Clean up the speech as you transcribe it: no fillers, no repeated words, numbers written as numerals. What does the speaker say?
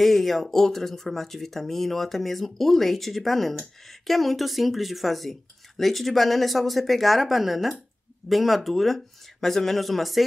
Outras no formato de vitamina ou até mesmo o leite de banana, que é muito simples de fazer. Leite de banana é só você pegar a banana bem madura, mais ou menos umas 6